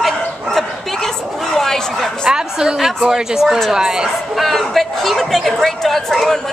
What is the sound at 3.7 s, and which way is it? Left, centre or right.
Speech, centre.